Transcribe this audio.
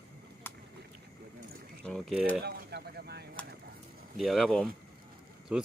โอเค เดี๋ยวครับผม